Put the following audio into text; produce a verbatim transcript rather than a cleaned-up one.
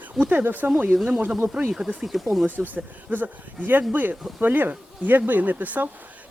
У тебе в самої не можна було проїхати, скільки повністю все. Ви за- Якби, Валера, якби не писав,